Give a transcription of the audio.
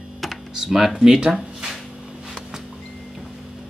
Smart meter.